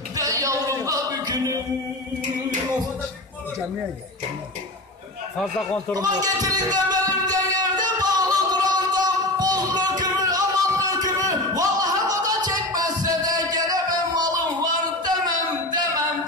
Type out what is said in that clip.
De yavrum da bükülür. Canlı yayın. Fazla kontrolüm Aman yok. getirin de benim de yerde bağlı duran da boz dökümü, aman dökümü. Vallahi o da çekmezse de gene ben malım var demem demem.